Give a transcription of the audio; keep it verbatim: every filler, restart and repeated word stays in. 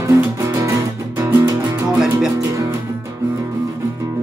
À quand la liberté?